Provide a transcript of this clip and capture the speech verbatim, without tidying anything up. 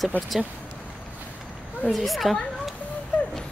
Zobaczcie. Nazwiska.